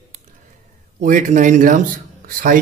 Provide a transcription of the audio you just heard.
Weight 9 grams, size.